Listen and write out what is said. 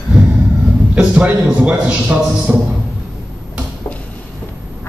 Это стихотворение называется «16 строк».